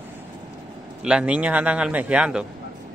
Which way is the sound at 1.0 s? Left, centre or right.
Centre.